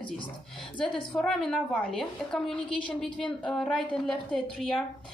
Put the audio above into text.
Exist. That is foramen ovale, a communication between right and left atria.